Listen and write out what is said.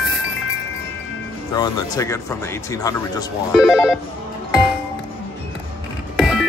Throw in the ticket from the 1800 we just won.